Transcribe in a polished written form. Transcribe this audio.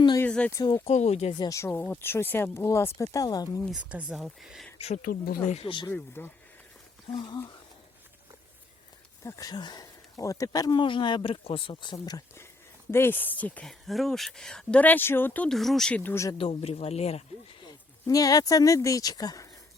Ну, із-за цього колодязя, що от щось я була спитала, а мені сказали, що тут були. Обрив, да? Так що, о, тепер можна і абрикосок зібрати. Десь тільки груш. До речі, отут груші дуже добрі, Валера. Ні, а це не дичка.